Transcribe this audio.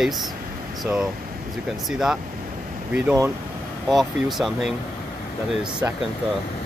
So as you can see that we don't offer you something that is second to